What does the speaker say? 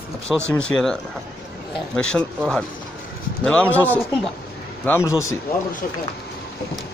Soo sii miskiina. Meeshan waxaan. Laba mir soo sii. Kunba. Laba mir soo sii.